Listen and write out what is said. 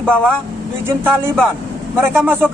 Bawah rezim Taliban. Mereka masuk.